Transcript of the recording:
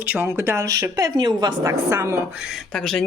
Ciąg dalszy, pewnie u Was tak samo, także.